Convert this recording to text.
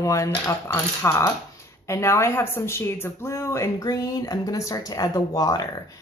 One up on top. And now I have some shades of blue and green. I'm gonna start to add the water.